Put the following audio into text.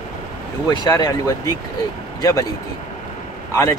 اللي هو الشارع اللي يوديك جبل إيكيد. على.